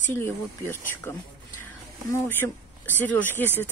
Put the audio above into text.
Его перчиком. Ну, в общем, Сереж, если